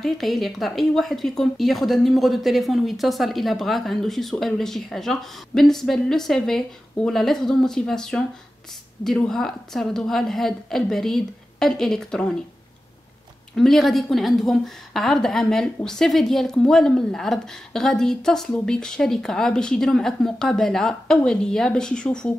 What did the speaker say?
حقيقي اللي يقدر اي واحد فيكم ياخذ ال numéro de téléphone ويتصل إلى بغاك عنده شي سؤال ولا شي حاجة. بالنسبة le CV ولا lettre de motivation ديروها تردوها لهذا البريد الإلكتروني. ملي غادي يكون عندهم عرض عمل وال CV ديالك موالم للعرض، غادي يتصلوا بك الشركة باش يديروا معك مقابله اوليه باش يشوفوا.